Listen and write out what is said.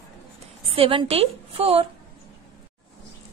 74.